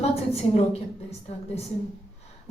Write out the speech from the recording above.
27 років десь так, десь він.